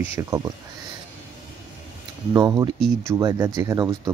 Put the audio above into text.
বিশ্বের খবর। নহর ই জুবাইদা যেখানে অবস্থিত?